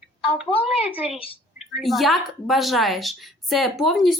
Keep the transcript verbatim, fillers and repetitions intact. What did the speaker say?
А повний зріст? Як бажаєш. Це повністю.